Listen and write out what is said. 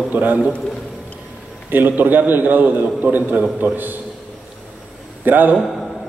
Doctorando, el otorgarle el grado de doctor entre doctores. Grado